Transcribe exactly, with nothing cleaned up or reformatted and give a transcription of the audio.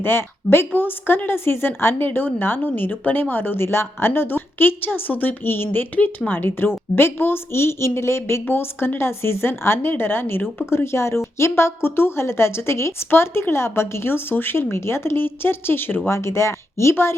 Big boss Kannada season ಹನ್ನೆರಡು ನಾನು ನಿರೂಪಣೆ ಮಾಡೋದಿಲ್ಲ ಅನ್ನೋದು ಕಿಚ್ಚ ಸುದೀಪ್ ಈ ಹಿಂದೆ ಟ್ವೀಟ್ ಮಾಡಿದ್ರು. ಬಿಗ್ ಬಾಸ್ ಈ ಹಿನ್ನೆಲೆ big boss Kannada season ಹನ್ನೆರಡರ ನಿರೂಪಕರು ಯಾರು ಎಂಬ ಕುತೂಹಲದ ಜೊತೆಗೆ ಸ್ಪರ್ಧಿಗಳ ಬಗ್ಗೆಯೂ ಸೋಷಿಯಲ್ ಮೀಡಿಯಾದಲ್ಲಿ ಚರ್ಚೆ ಶುರುವಾಗಿದೆ. ಈ ಬಾರಿ.